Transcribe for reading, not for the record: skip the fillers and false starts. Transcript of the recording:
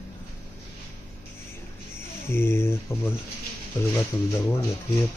И пожелать вам здоровья, крепости.